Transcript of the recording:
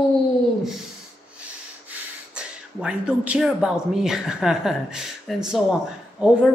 Why you don't care about me? And so on. Over.